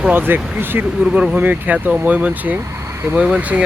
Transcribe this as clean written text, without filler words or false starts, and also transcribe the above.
Project কৃষির উর্বর ভূমি খ্যাত ময়মনসিংহ। এই ময়মনসিংহের।